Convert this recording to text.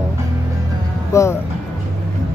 Bơ.